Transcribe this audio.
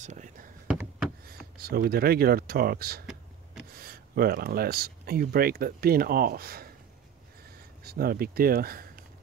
Side. So with the regular Torx, well, unless you break that pin off, it's not a big deal.